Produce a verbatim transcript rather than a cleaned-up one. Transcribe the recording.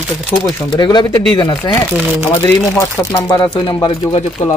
খুবই সুন্দর। এগুলোর ভিতরে ডিজাইন আছে। হ্যাঁ, আমাদের imo WhatsApp number আছে, ওই নাম্বারে যোগাযোগ করলে।